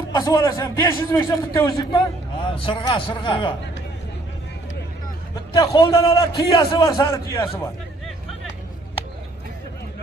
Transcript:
Bosib olasan. 500 ming so'm bitta uzukmi? Ha, sirg'a, sirg'a. Bitta qo'ldan olar tuyasi bor, sari tuyasi bor.